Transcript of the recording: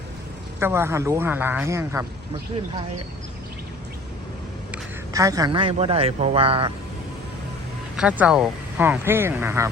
แต่ว่าหารู้หาลาแห้งครับเมื่อคืนไทย ข้างในบ่ได้เพราะว่า เข้าเจ้าห้องเพลงนะครับ